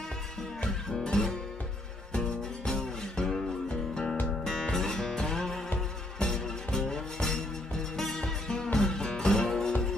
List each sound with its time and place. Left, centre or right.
1.0 s music: centre